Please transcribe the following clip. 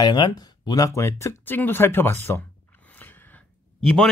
다양한 문화권의 특징도 살펴봤어. 이번에.